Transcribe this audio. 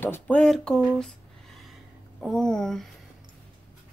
Dos puercos. Oh.